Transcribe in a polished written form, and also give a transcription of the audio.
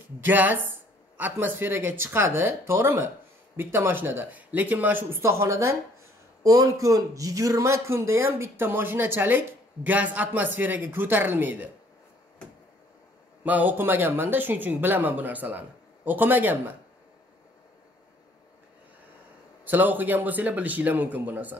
Gaz atmosferaga chiqadi, to'g'rimi? Bitta mashinada. Lekin mana shu ustaxonadan 10 kun, 20 kunda ham bitta mashinachalik gaz atmosferaga ko'tarilmaydi. Men o'qimaganman-da, shuning uchun bilaman bu narsalarni. O'qimaganman. Sizlar o'qigan bo'lsanglar bilishinglar mumkin bu narsani.